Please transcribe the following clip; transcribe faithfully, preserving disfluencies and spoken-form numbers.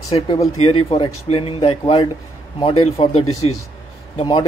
Acceptable theory for explaining the acquired model for the disease. The model.